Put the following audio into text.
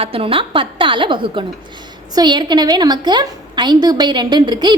மாற்றணும்னா 10ஆல் வகுக்கணும். So ஏற்கனவே நமக்கு 5/2 இருக்குது.